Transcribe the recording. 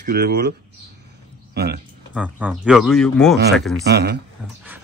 Kulak bo'lib. Mana. Ha. Yo'q, bu 8-inchisi. Ha.